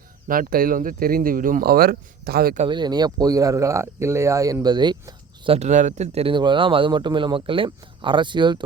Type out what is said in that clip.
நாட்களில் வந்து தெரிந்துவிடும். அவர் தவெகவில் இணைய போகிறார்களா இல்லையா என்பதை சற்று நேரத்தில் தெரிந்து கொள்ளலாம். அது மட்டும் இல்லை மக்களே, அரசியல்.